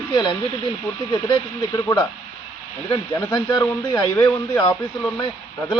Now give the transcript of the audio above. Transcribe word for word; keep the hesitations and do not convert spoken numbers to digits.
NGT దీన్ని పూర్తిగా వ్యతిరేకిస్తుంది ఇక్కడ కూడా. ఎందుకంటే జనసంచారం ఉంది, హైవే ఉంది, ఆఫీసులు ఉన్నాయి, ప్రజలు.